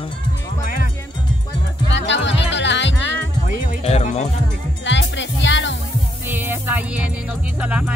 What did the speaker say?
Canta bonito la Angie. Hermoso. La despreciaron. Sí, está lleno y no quiso las.